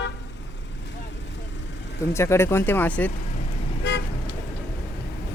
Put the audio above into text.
तुमच्याकडे कोणते मासे आहेत?